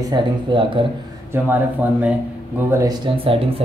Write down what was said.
Settings पे जाकर जो हमारे फ़ोन में Google assistant settings.